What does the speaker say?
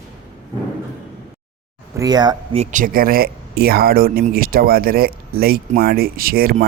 ಪ್ರಿಯ ವೀಕ್ಷಕರೇ, ಈ ಹಾಡು ನಿಮ್ಗೆ ಇಷ್ಟವಾದರೆ ಲೈಕ್ ಮಾಡಿ, ಶೇರ್ ಮಾಡಿ.